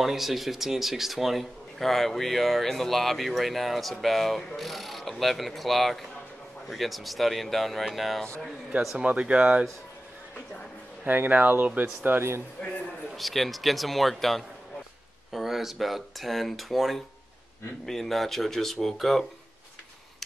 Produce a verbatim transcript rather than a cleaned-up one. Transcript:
Six fifteen, six twenty. All right, we are in the lobby right now. It's about eleven o'clock. We're getting some studying done right now. Got some other guys hanging out a little bit, studying. Just getting, getting some work done. All right, it's about ten twenty. Mm-hmm. Me and Nacho just woke up.